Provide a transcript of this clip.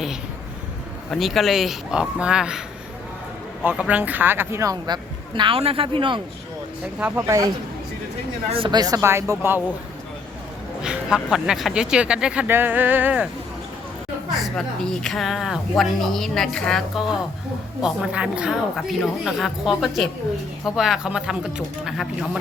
วันนี้ก็เลยออกมา ออกกำลังขากับพี่น้องแบบหนาวนะคะ พี่น้องใส่รองเท้าผ้าใบ สบายๆเบาๆ พักผ่อนนะคะ เดี๋ยวเจอกันด้วยค่ะเด้อ สวัสดีค่ะ วันนี้นะคะก็ออกมาทานข้าวกับพี่น้องนะคะ คอก็เจ็บ เพราะว่าเขามาทำกระจกนะคะ พี่น้องมา